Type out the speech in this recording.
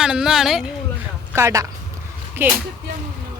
കാണുന്നതാണ് കട. ഓക്കെ.